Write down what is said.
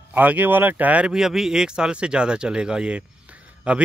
आगे वाला टायर भी अभी 1 साल से ज़्यादा चलेगा ये। अभी।